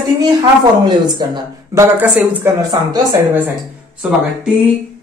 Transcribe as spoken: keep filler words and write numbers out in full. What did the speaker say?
मी हा formula use करणार. बघा कसं यूज करणार सांगतोय side by side. So बघा, टी.